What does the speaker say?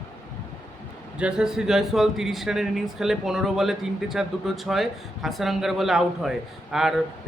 যশস্বী জয়সওয়াল 30 রানের ইনিংস খেলে, 15 বলে 3টে 4 2টো 6, হাসারাঙ্গার বলে আউট হয়। আর